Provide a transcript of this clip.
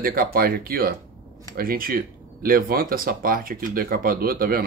Decapagem aqui, ó. A gente levanta essa parte aqui do decapador, tá vendo?